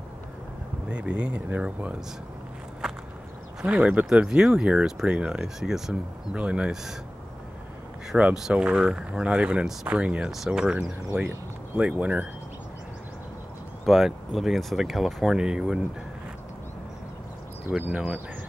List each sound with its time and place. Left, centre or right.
0.8 s speech: centre
2.8 s a sound: centre
3.6 s speech: centre
8.2 s speech: centre
13.8 s speech: centre
17.6 s speech: centre